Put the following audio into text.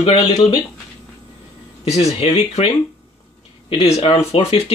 Sugar a little bit. This is heavy cream. It is around 450